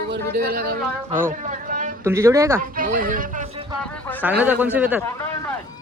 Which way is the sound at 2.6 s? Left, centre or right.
Right.